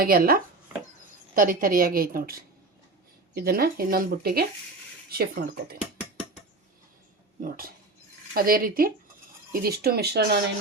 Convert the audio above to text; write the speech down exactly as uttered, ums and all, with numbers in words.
ಎಲ್ಲ ತರಿ ತರಿಯಾಗಿ ಐತೆ ನೋಡ್ರಿ. ಇದನ್ನು ಇನ್ನೊಂದು ಬುಟ್ಟಿಗೆ ಶಿಫ್ಟ್ ಮಾಡ್ಕೋತೀನಿ ನೋಡ್ರಿ. ಅದೇ ರೀತಿ ಇದಿಷ್ಟು ಮಿಶ್ರಣ.